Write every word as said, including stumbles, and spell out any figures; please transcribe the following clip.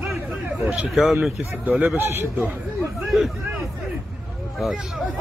هادشي كاملين كيسدوا عليه باش يشدوه. هادشي.